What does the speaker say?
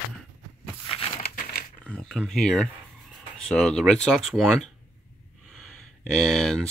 We'll come here. So the Red Sox won, and